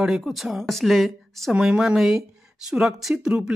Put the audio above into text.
बढेको छ। यसले समयमा नै सुरक्षित रूपले।